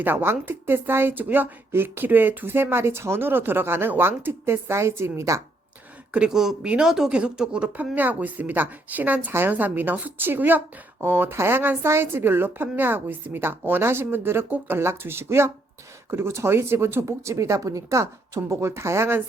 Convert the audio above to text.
왕특대 사이즈고요. 1kg에 두세 마리 전후로 들어가는 왕특대 사이즈입니다. 그리고 민어도 계속적으로 판매하고 있습니다. 신안 자연산 민어 수치고요. 다양한 사이즈별로 판매하고 있습니다. 원하신 분들은 꼭 연락 주시고요. 그리고 저희 집은 전복집이다 보니까 전복을 다양한